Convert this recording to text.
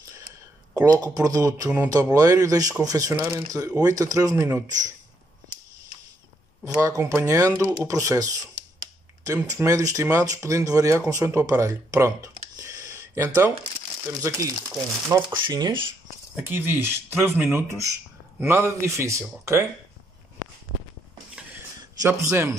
Coloque o produto num tabuleiro e deixe confeccionar entre 8 a 13 minutos. Vá acompanhando o processo. Tempos médios estimados, podendo variar consoante o aparelho. Pronto. Então, temos aqui com 9 coxinhas. Aqui diz 13 minutos. Nada de difícil, ok? Já pusemos.